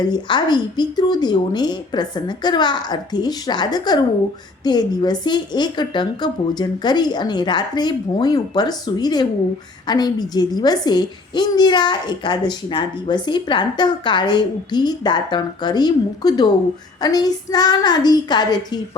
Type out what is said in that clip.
આવી પિતૃદેવોને પ્રસન્ન કરવા અર્થે શ્રાદ્ધ કરવું. તે દિવસે એક ટંક ભોજન કરી અને રાત્રે ભોંય ઉપર સૂઈ રહેવું અને બીજે દિવસે ઇન્દિરા એકાદશીના દિવસે પ્રાતઃકાળે ઉઠી દાંતણ કરી મુખ ધોવું અને સ્નાનાદિ કાર્યથી.